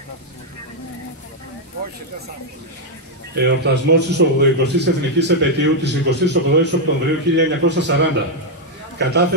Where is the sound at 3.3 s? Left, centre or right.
Right.